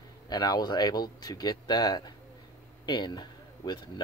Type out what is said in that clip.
And I was able to get that in with no.